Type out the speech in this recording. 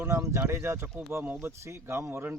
નામ જાડેજા ચકુભા મોહબ્બતસિંહ, ગામ વરંડી.